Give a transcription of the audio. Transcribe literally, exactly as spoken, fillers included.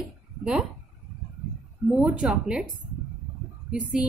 The more chocolates. You see.